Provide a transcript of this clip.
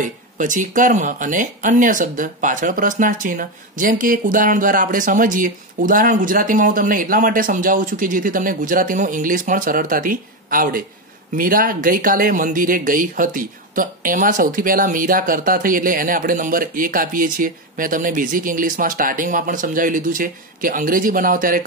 પછી કર્મ અને અન્ય શબ્દ, પાછળ પ્રશ્નાર્થ ચિહ્ન. જેમ કે એક ઉદાહરણ દ્વારા આપણે સમજીએ. ઉદાહરણ ગુજરાતીમાં હું તમને એટલા માટે સમજાવું છું કે જેથી તમને ગુજરાતીનું ઇંગ્લિશ પણ સરળતાથી આવડે. મીરા ગઈકાલે મંદિરે ગઈ હતી. તો એમાં સૌથી પહેલા મીરા કર્તા થઈ, એટલે એને આપણે નંબર 1 આપીએ છીએ. મેં તમને બેઝિક ઇંગ્લિશમાં સ્ટાર્ટિંગમાં પણ સમજાવી લીધું છે કે અંગ્રેજી બનાવો ત્યારે.